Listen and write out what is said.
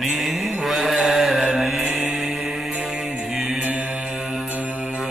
Meaning when I need you.